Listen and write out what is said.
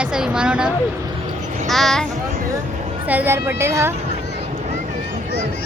વિમાનોના. આ સરદાર પટેલ. હા.